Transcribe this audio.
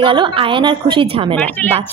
গেল আয়ান আর খুশির ঝামেলা।